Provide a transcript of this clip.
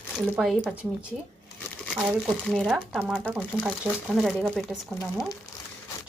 ఉల్లిపాయ, పచ్చిమిర్చి, అలాగే కొత్తిమీర, టమాటా కొంచెం కట్ చేసుకొని రెడీగా పెట్టేసుకుందాము.